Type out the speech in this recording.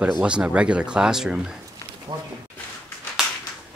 But it wasn't a regular classroom.